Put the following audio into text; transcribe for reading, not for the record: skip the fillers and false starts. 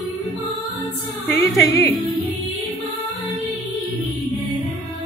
చెయ్యి చెయ్యి.